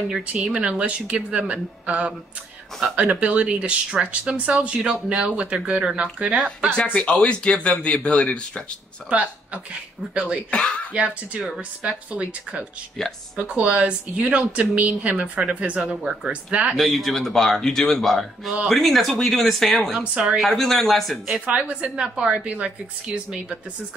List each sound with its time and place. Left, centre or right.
0.3 s speech: centre
6.9 s speech: centre
9.1 s speech: right
10.5 s speech: centre
10.9 s speech: right
16.7 s a man's voice: centre
20.0 s a woman's voice: centre
20.3 s a man's voice: centre
21.5 s a woman's voice: centre